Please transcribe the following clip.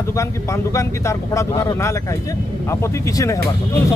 ଦୁକାନ କି ପାନ ଦୁକାନ କି ତାର କପଡ଼ା ଦୁକାନର ନାଁ ଲେଖା ହେଇଛେ, ଆପତ୍ତି କିଛି ନାଇଁ ହେବାର କଥା।